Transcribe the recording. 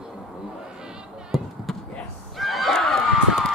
Yes.